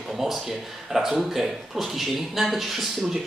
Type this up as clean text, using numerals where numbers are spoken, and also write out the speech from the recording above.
Pomorskie, Raculkę, plus Kisielin. I nagle ci wszyscy ludzie,